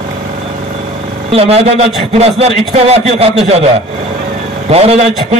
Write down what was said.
Maydondan chiqib turasizlar, ikkita vakil qatnashadi. Doiradan chiqib.